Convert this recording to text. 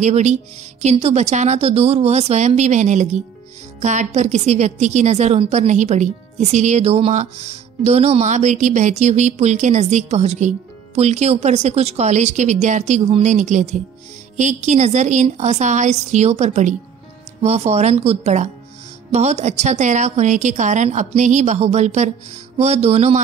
बढ़ी, किंतु बचाना तो दूर, वह स्वयं भी बहने लगी। घाट पर किसी व्यक्ति की नज़र उन पर नहीं पड़ी, इसीलिए दोनों माँ बेटी बहती हुई पुल के नज़दीक पहुंच गई। पुल के ऊपर से कुछ कॉलेज के विद्यार्थी घूमने निकले थे। एक की नज़र इन असहाय स्त्रियों पर पड़ी। वह फौरन कूद पड़ा। बहुत अच्छा तैराक होने के कारण अपने ही बाहुबल पर वह दोनों माँ।